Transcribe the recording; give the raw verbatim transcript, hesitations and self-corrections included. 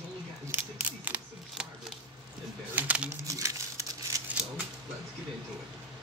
Only gotten sixty-six subscribers and very few views. So let's get into it.